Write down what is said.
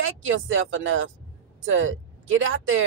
Yourself enough to get out there.